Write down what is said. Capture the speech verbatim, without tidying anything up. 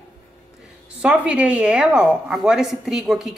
Só virei ela, ó. Agora esse trigo aqui.